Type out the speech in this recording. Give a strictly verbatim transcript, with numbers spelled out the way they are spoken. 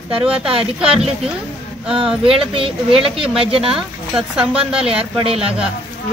తరువాత అధికారులకు వీళ్ళకి వీళ్ళకి మధ్యన సత్సంబంధాలు ఏర్పడేలాగా.